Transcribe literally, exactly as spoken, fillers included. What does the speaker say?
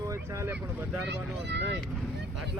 હોય ચાલે, પણ વધારવાનો નહીં. આટલા.